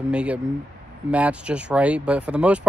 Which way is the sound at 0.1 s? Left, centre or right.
Centre.